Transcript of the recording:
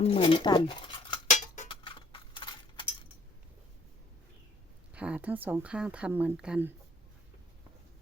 เหมือนกัน ขาทั้งสองข้างทำเหมือนกัน